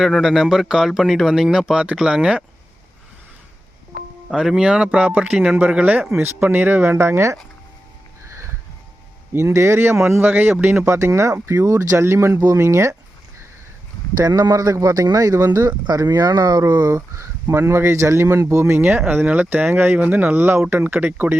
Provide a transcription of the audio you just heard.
என்னோடய நம்பருக்கு கால் பண்ணிட்டு வந்தீங்கன்னா பார்த்துக்கலாங்க. அருமையான ப்ராப்பர்ட்டி நண்பர்களே, மிஸ் பண்ணிடவே வேண்டாங்க. இந்த ஏரியா மண் வகை அப்படின்னு பார்த்தீங்கன்னா பியூர் ஜல்லிமண் பூமிங்க. தென்னை மரத்துக்கு பார்த்தீங்கன்னா இது வந்து அருமையான ஒரு மண் வகை ஜல்லிமண் பூமிங்க. அதனால தேங்காய் வந்து நல்லா அவுட்டன் கிடைக்கக்கூடிய.